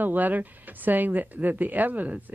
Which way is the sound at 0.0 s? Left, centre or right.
Right.